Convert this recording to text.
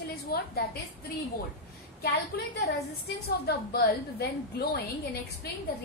Is what? That is 3 volt. Calculate the resistance of the bulb when glowing and explain the